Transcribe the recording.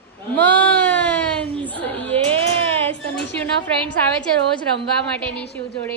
Months, yes. તો નિશિવના friends આવે છે રોજ રમવા માટે નિશિવ જોડે.